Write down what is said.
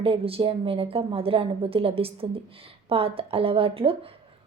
విజయం వెనుక మధుర అనుభూతి లభిస్తుంది. పాత అలవాట్లు.